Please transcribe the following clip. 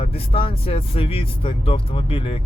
Дистанція — це відстань до автомобіля,